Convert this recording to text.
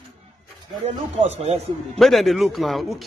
Dem dey look us for here, say we dey. Make dem dey look now. Who